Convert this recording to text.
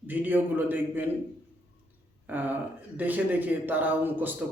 ভিডিওগুলো দেখবেন, দেখে দেখে তারাও মুখস্থ।